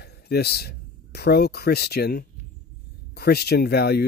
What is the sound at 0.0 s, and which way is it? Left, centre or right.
Speech, left.